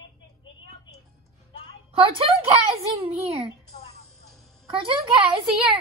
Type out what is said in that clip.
Cartoon Cat is in here. Cartoon Cat is here.